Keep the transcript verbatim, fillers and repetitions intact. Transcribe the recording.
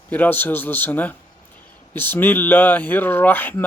Biraz hızlısını. Bismillahirrahmanirrahim.